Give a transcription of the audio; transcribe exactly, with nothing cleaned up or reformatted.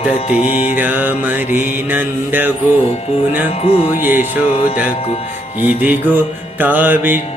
తీరా మరి నందగోపునకు యశోదకు ఇదిగో తావి.